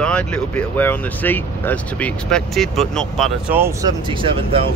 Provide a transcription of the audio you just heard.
A little bit of wear on the seat, as to be expected, but not bad at all. 77,000